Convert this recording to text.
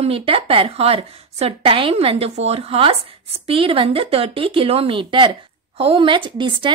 Per hour. So time வந்து 4 hours, speed வந்து 30 kilometre. How much distance?